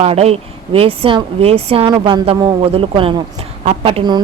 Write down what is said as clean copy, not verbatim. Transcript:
వేశ్యానుబంధము వదులుకొనెను. అప్పటి నుండి.